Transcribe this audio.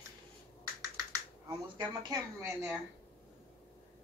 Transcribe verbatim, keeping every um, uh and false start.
I almost got my cameraman there.